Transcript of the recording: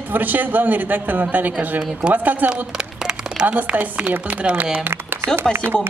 Вручает главный редактор Наталья Кожевникова. Вас как зовут? Анастасия. Поздравляем. Все, спасибо.